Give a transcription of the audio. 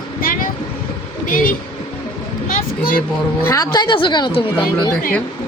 এই যে বড় বড় হাত চাইতেছো কেন তুমি? টুকরাগুলো দেখেন।